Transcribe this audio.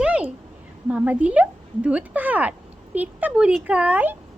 মামা দিল দুধ ভাত, পেটটা ভরে খাই।